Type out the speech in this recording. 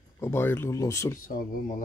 Baba hayırlı uğurlu olsun. Sağ olun.